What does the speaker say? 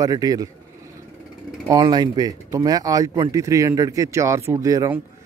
Retail online पे। तो मैं आज 2300 के 4 सूट दे रहा हूँ।